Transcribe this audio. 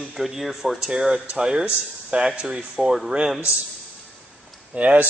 Goodyear Fortera tires, factory Ford rims. As